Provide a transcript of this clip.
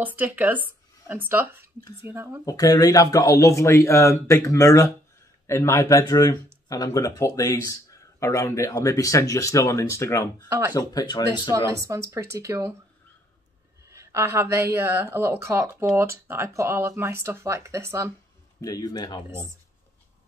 Stickers and stuff. You can see that one. Okay, Reed, I've got a lovely big mirror in my bedroom, and I'm going to put these around it. I'll maybe send you still on Instagram. I like still picture on Instagram. this One. This one's pretty cool. I have a little cork board that I put all of my stuff like this on. Yeah, you may have one.